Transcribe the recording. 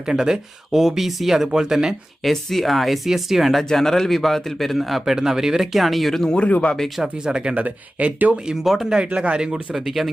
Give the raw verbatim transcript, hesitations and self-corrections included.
അടക്കേണ്ടത്. O B C, അതുപോലെ തന്നെ S C S C S T വേണ്ട, ജനറൽ വിഭാഗത്തിൽ പെരുന്ന പെടുന്നവർ, ഇവരൊക്കെയാണ് ഈ ഒരു നൂറ് രൂപ അപേക്ഷാ ഫീസ് അടക്കേണ്ടത്. ഏറ്റവും ഇമ്പോർട്ടന്റ് ആയിട്ടുള്ള കാര്യം കൂടി ശ്രദ്ധിക്കുക.